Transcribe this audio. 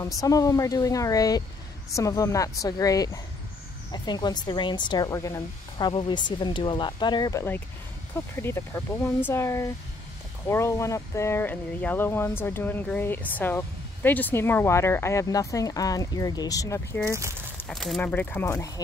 Some of them are doing all right, some of them not so great. I think once the rains start, we're gonna probably see them do a lot better, but like, look how pretty the purple ones are. The coral one up there and the yellow ones are doing great. So they just need more water. I have nothing on irrigation up here. I have to remember to come out and